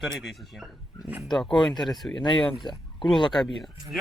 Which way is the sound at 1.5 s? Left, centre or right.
Left.